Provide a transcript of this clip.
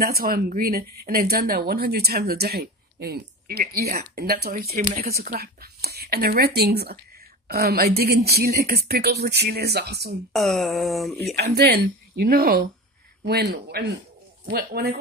That's how I'm green, and I've done that 100 times a day. And yeah, and that's why I say Mecha crap. And the red things, I dig in chile because pickles with chile is awesome. Yeah. And then, you know, when I go